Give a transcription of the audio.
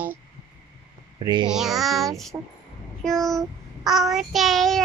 ព្រះ យេស៊ូអទេ។